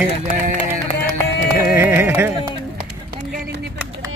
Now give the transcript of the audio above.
Ang galing. Ang galing ni Padre.